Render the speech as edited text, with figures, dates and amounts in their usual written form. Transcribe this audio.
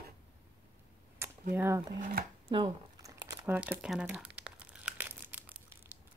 Yeah, they are. No, product of Canada.